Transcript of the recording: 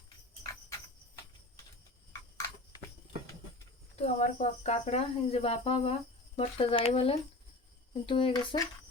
তো আমার কাঁকড়া এই যে বাপা বা ভর্তা যাই বলেন কিন্তু হয়ে গেছে।